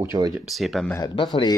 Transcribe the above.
Úgyhogy szépen mehet befelé.